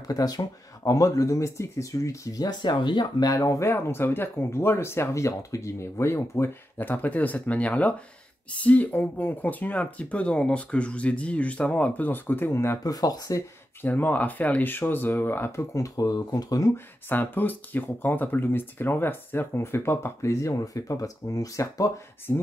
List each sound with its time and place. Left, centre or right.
0.0 s speech: left
2.6 s speech: left
3.3 s speech: left
12.8 s speech: left
13.8 s speech: centre
15.7 s speech: left
16.7 s speech: left
22.3 s speech: left